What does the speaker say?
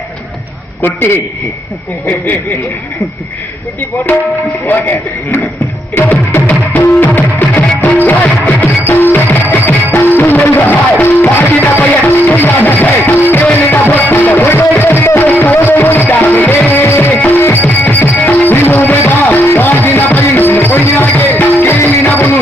குட்டி. குட்டி போட்டு. ஓகே. பாடின பையன்.